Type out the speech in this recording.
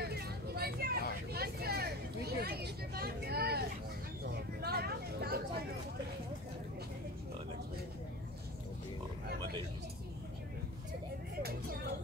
Next week. Monday.